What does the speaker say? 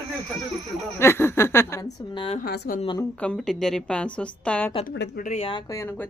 ನಾನು ಸುಮ್ಮನೆ ಹಾಸ್ಕೊಂಡ್ ಮನ್ಕೊಂಬಿಟ್ಟಿದ್ದೆ ರೀಪ. ಸುಸ್ತಾಗಕತ್ ಬಿಡತ್ ಬಿಡ್ರಿ, ಯಾಕೋ ಏನೋ.